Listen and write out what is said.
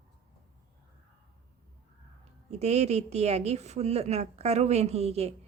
ಇದೇ ರೀತಿಯಾಗಿ ಫುಲ್ ಕರುವೇನು ಹೀಗೆ.